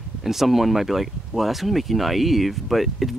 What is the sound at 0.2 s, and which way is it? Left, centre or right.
Speech, centre.